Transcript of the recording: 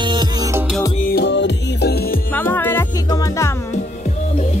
Yo vivo diferente. Vamos a ver aquí cómo andamos.